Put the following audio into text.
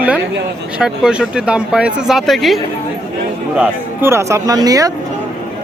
60-65 দাম পাইছে। যাতে কি? কুরাস। আপনার নিয়ত?